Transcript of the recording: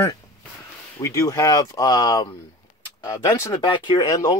We do have vents in the back here, and